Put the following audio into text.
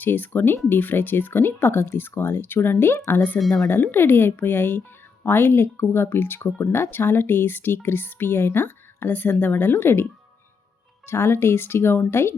చేసుకొని deep fry చేసుకొని పక్కకు తీసుకోవాలి. చూడండి, అలసంద వడలు రెడీ అయిపోయాయి. ఆయిల్ ఎక్కువగా పీల్చుకోకుండా చాలా టేస్టీ క్రిస్పీ అయిన అలసంద వడలు రెడీ. చాలా టేస్టీగా ఉంటాయి.